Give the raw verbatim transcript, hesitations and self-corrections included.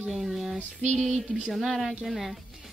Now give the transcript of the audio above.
Οικογένειας. Φίλοι, την πιονάρα και ναι.